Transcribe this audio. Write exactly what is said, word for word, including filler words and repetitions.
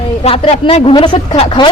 রাত্রে আপনার ঘুমের ওষুধ খাওয়াই।